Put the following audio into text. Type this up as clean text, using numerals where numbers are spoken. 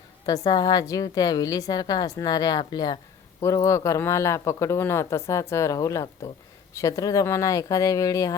तसा हा जीव त्या वेलीसारखा असणाऱ्या आपल्या पूर्वकर्माला पकडून तसाच राहू लागतो. शत्रुदमना, एखाद्या वेळी हा.